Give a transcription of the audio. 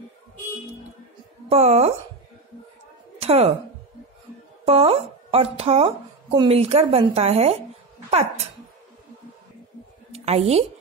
प, थ। प और थ को मिलकर बनता है पथ। आइए।